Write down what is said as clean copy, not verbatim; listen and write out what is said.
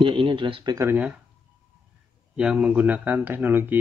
Ya, ini adalah speakernya yang menggunakan teknologi